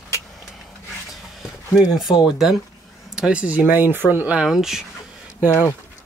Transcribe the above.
Moving forward then, this is your main front lounge. Now,